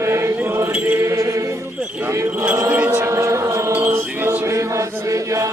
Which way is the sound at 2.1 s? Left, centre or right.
Right.